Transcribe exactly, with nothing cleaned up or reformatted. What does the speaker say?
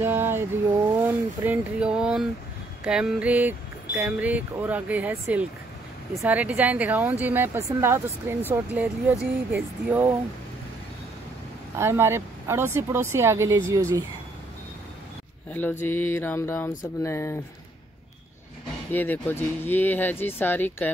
Rayon print, rayon, cambric, cambric और आगे है सिल्क। ये सारे डिजाइन दिखाऊं जी मैं, पसंद आओ तो स्क्रीनशॉट ले लियो जी, भेज दियो और हमारे अड़ोसी पड़ोसी आगे ले जियो जी। हेलो जी, राम राम सबने। ये देखो जी, ये है जी सारी।